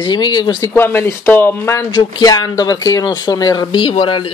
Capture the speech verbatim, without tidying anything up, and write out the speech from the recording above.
Che questi qua me li sto mangiucchiando perché io non sono erbivora.